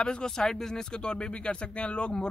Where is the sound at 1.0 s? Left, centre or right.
Left.